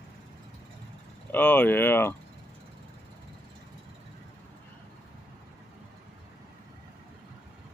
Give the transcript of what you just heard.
Oh, yeah.